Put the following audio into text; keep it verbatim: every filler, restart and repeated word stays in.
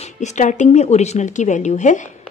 Starting में original की value है।